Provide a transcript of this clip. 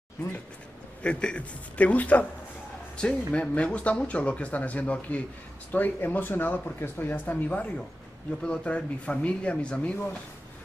¿Te gusta? Sí, me gusta mucho lo que están haciendo aquí. Estoy emocionado porque esto ya está en mi barrio. Yo puedo traer mi familia, mis amigos.